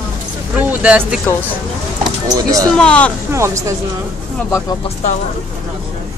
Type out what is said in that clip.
Rūdē stikls. Īstenībā, nu labi, es nezinu. Labāk vēl pastāvot.